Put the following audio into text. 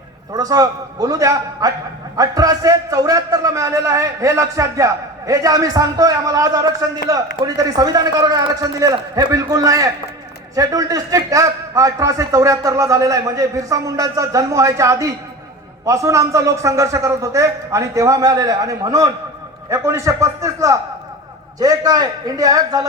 थोडस बोलू द्या. 1874 ला मिळालेलं आहे, हे लक्षात घ्या. हे जे आम्ही सांगतोय, आम्हाला आज आरक्षण दिलं, कोणीतरी संविधानकारक आरक्षण दिलेलं, हे बिलकुल नाही आहे. Schedule district act हा 1874 ला झालेला आहे. म्हणजे बिरसा मुंडांचा जन्म व्हायच्या आधी पासून आमचा लोक संघर्ष करत होते आणि तेव्हा मिळालेला आहे. आणि म्हणून 1935 ला जे काय इंडिया ॲक्ट झालं.